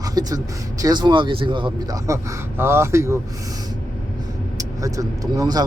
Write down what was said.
하여튼 죄송하게 생각합니다. 아, 이거 하여튼 동영상.